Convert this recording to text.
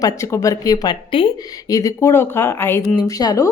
పచ్చి కొబ్బరికి పట్టి ఇది కూడా ఒక 5 నిమిషాలు.